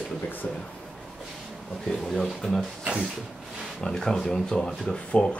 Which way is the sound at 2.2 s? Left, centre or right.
Centre.